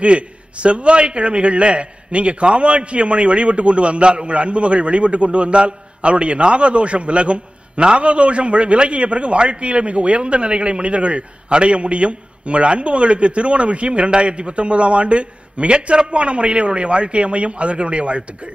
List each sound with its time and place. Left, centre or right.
0.0 s a man's voice: right